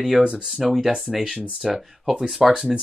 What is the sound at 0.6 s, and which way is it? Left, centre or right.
Speech, centre.